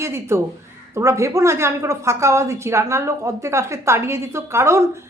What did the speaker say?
দিত। তোমরা ভেবো না যে আমি কোনো ফাঁকা আওয়াজ দিচ্ছি। রান্নার লোক অর্ধেক আসলে তাড়িয়ে দিত, কারণ।